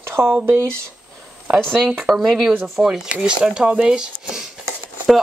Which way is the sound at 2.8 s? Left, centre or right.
Centre.